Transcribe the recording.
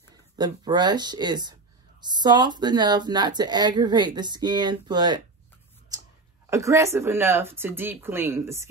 The brush is soft enough not to aggravate the skin, but aggressive enough to deep clean the skin.